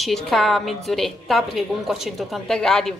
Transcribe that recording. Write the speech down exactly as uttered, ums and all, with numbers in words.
Circa mezz'oretta, perché comunque a centottanta gradi.